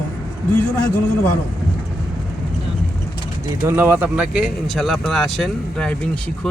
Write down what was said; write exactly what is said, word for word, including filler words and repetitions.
দুইজন আছে, দুজন ভালো। জি, ধন্যবাদ আপনাকে। ইনশাল্লাহ আপনারা আসেন, ড্রাইভিং শিখুন।